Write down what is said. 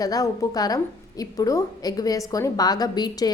కదా ఉప్పు కారం. ఇప్పుడు ఎగ్ వేసుకొని బాగా బీట్ చేయాలి.